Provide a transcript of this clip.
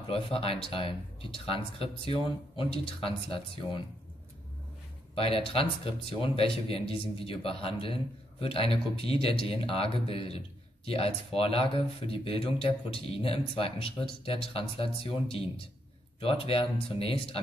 Abläufe einteilen, die Transkription und die Translation. Bei der Transkription, welche wir in diesem Video behandeln, wird eine Kopie der DNA gebildet, die als Vorlage für die Bildung der Proteine im zweiten Schritt der Translation dient. Dort werden zunächst